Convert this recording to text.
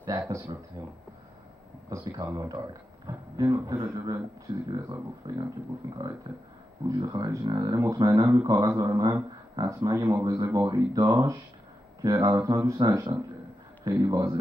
The atmosphere of the film was become more dark. یه نکته راجع به چیزی که رضا گفت بگم که گفت این کاراکتر وجود خارجی نداره. مطمئنا روی کاغذ برای من حتما یه مابه‌ازای واقعی داشت که البته من دوست نداشتم که خیلی واضح.